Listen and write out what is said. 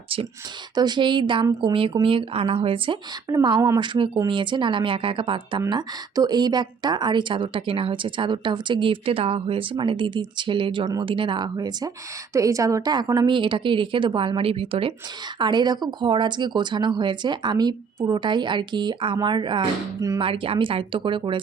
তো সেই দাম কমিয়ে কমিয়ে আনা হয়েছে, মানে মাও আমার সঙ্গে কমিয়েছে, নাহলে আমি একা একা পারতাম না। তো এই ব্যাগটা আর এই চাদরটা কেনা হয়েছে। চাদরটা হচ্ছে গিফটে দেওয়া হয়েছে, মানে দিদির ছেলের জন্মদিনে দেওয়া হয়েছে। তো এই চাদরটা এখন আমি এটাকেই রেখে দেবো আলমারির ভেতরে। আর এই দেখো ঘর আজকে গোছানো হয়েছে, আমি পুরোটাই আর কি আমার আর কি আমি দায়িত্ব করে করেছি।